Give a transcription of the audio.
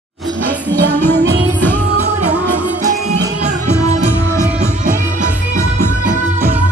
રસિયા મને સૂરજ.